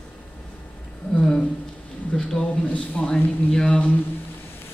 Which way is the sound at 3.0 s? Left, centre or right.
Left.